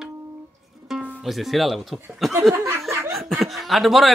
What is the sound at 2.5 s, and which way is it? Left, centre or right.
Snicker, right.